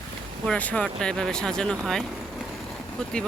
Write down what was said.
পুরো শহরটা এভাবে সাজানো হয় প্রতি।